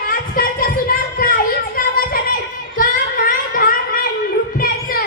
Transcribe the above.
आजकालच्या सुना काहीच कामाच्या नाही. काम नाही, धाम नाही, रुपयाचं.